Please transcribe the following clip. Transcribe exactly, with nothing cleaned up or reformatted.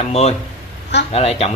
năm mươi. Đó là trọng.